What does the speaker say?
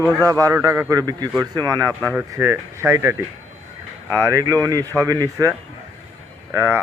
বোঝা 12 টাকা করে বিক্রি করছি, মানে আপনার হচ্ছে 60 আটি। আর এগুলো উনি সবই নিচ্ছে।